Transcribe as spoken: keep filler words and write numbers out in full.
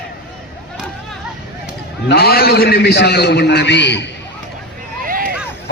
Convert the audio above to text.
నాలుగు నిమిషాలు ఉన్నది.